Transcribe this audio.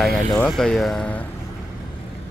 Vài ngày nữa coi.